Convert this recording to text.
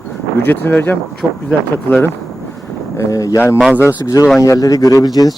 Ücretini vereceğim. Çok güzel çatıların, yani manzarası güzel olan yerleri görebileceğiniz.